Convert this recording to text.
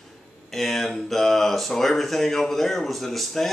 And so everything over there was at a